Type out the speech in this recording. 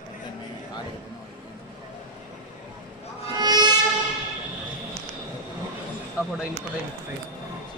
දැන් මේ කාලේ එනවා. පොඩ්ඩක් ඉන්න, පොඩ්ඩක් ඉන්න, පොඩ්ඩක් ඉන්න.